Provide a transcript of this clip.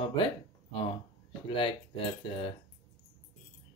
Bread? Oh, she like that.